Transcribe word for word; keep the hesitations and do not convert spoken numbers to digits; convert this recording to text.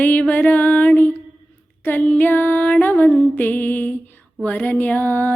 ದೈವರಾಣಿ ಕಲ್ಯಾಣವಂತೆ ವರನ್ಯಾ.